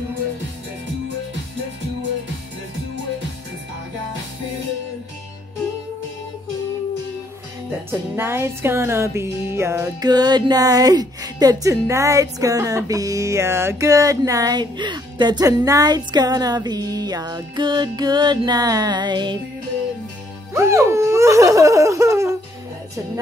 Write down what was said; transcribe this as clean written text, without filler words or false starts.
That tonight's gonna be a good night. That tonight's gonna be a good night. That tonight's gonna be a good, good night. Woo!